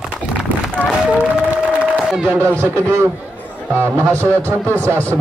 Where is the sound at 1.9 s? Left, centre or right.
Centre.